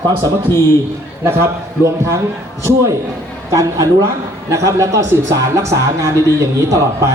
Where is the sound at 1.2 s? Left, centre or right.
Right.